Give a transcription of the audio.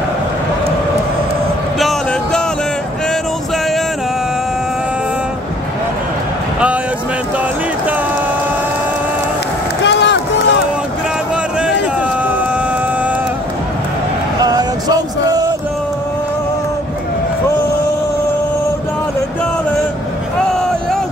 Dale, dale, in ons DNA. Ajax mentalita. Kom maar, kom maar. Johan Cruijff Arena. Ajax Amsterdam. Oh, dale, dale. Ajax.